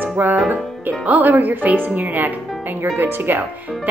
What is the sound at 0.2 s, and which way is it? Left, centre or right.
Speech, right.